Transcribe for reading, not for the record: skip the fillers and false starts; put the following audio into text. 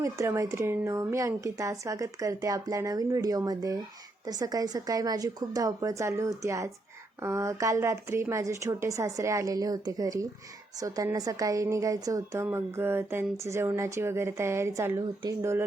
मित्रमैत्रिणींनो, मी अंकिता स्वागत करते आपल्या नवीन व्हिडिओमध्ये. तर सकाळी सकाळी माझी खूप धावपळ चालू होती आज. काल रात्री माझे छोटे सासरे आलेले होते घरी, सो त्यांना सकाळी निघायचं होतं. मग त्यांची जेवणाची वगैरे तयारी चालू होती. डोलो.